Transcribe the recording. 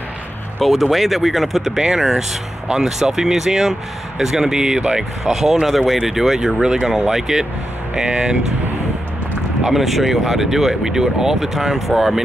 But with the way that we're gonna put the banners on the Selfie Museum is gonna be like a whole nother way to do it. You're really gonna like it. And I'm gonna show you how to do it. We do it all the time for our mini.